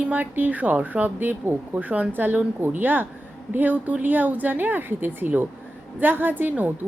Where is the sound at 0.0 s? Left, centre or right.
Right.